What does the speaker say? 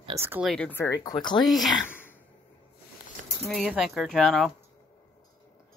Escalated very quickly. What do you think, Argento?